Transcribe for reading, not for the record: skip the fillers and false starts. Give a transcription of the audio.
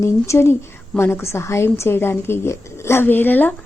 నించొని మనకు సహాయం చేయడానికి ఎల్లవేళలా.